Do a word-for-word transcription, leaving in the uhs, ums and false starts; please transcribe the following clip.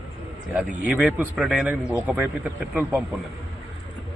అది ఏ వైపు స్ప్రెడ్ అయినా, ఒకవైపు అయితే పెట్రోల్ పంప్ ఉన్నది.